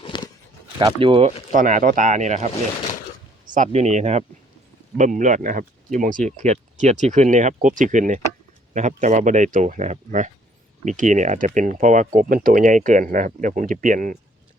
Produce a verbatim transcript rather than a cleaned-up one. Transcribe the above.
กัดอยู่ต่อหน้าต่อตานี่แหละครับนี่ สัตว์อยู่นี่นะครับ เบิ่มเลือดนะครับ อยู่หมองสีเขียดเขียดที่ขึ้นนี่ครับกบที่ขึ้นนี่ นะครับ แต่ว่าบ่ได้โตนะครับมา เมื่อกี้นี่อาจจะเป็นเพราะว่ากบมันตัวใหญ่เกินนะครับเดี๋ยวผมจะเปลี่ยน